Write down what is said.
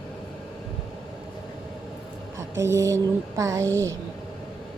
ผักกระแยงลงไป